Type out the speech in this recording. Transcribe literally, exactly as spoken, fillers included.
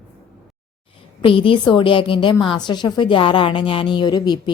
പ്രീതി സോഡിയാക്കിന്റെ master chef ജാറാണ് ഞാൻ ഈ ഒരു വിപ്പിംഗ്.